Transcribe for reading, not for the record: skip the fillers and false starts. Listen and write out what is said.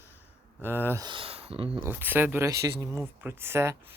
Це, до речі, зніму про це.